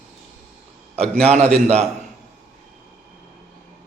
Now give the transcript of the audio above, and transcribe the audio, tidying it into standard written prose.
ಅಜ್ಞಾನದಿಂದ.